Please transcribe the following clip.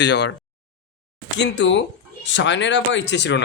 যাওয়ার, কিন্তু সায়নের আবার ইচ্ছে ছিল না।